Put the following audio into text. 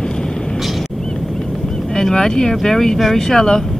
And right here, very, very shallow.